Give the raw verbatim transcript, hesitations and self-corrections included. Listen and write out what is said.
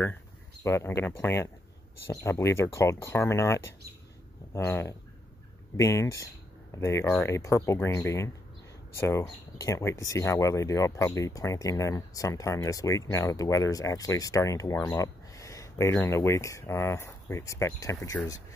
But I'm gonna plant, I believe they're called Carminat uh, beans. They are a purple green bean. So I can't wait to see how well they do. I'll probably be planting them sometime this week now that the weather is actually starting to warm up. Later in the week, uh, we expect temperatures.